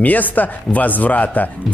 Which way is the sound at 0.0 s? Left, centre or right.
Left.